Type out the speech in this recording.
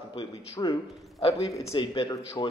Completely true. I believe it's a better choice.